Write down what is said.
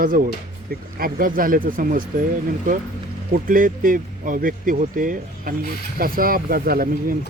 जवळ एक अपघात झाल्याचं समजतंय. नेमकं कुठले ते व्यक्ती होते आणि कसा अपघात झाला, म्हणजे नेमकं?